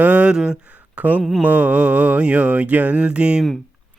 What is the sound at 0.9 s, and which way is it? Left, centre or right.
Speech, right.